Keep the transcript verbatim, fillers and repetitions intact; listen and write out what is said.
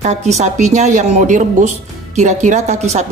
Kaki sapinya yang mau direbus, kira-kira kaki sapi.